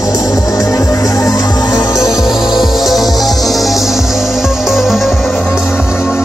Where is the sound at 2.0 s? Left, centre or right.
Centre.